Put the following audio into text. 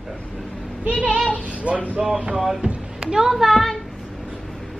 Finished. One sauce on. No thanks.